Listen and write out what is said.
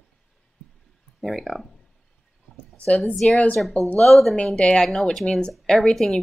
There we go. So the zeros are below the main diagonal, which means everything you